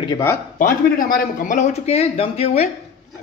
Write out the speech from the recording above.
के बाद 5 मिनट हमारे मुकम्मल हो चुके हैं दम दिए हुए।